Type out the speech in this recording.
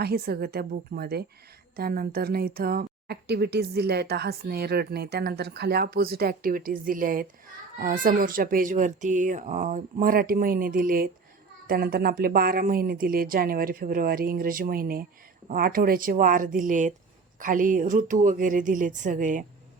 आहे सगळं त्या बुकमध्ये. त्यानंतर ना इथं ॲक्टिव्हिटीज दिल्या आहेत, हसणे, रडणे. त्यानंतर खाली अपोजिट ॲक्टिव्हिटीज दिल्या आहेत. समोरच्या पेजवरती मराठी महिने दिले आहेत. त्यानंतर आपले 12 महिने दिले आहेत, जानेवारी, फेब्रुवारी, इंग्रजी महिने, आठवड्याचे वार दिले आहेत, खाली ऋतू वगैरे दिलेत सगळे.